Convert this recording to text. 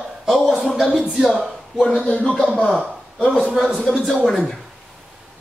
au wasurangamidzia wananya ilo kamba, au wasurangamidzia wananya.